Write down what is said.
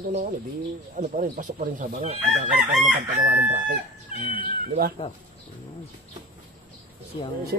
Ito ng ano, di ano pa rin, pasok pa rin sa banga. Magkakaroon pa rin ng pampagawa ng bracket. Di ba? Kasi ang